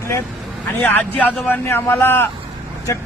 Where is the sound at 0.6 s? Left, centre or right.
Centre.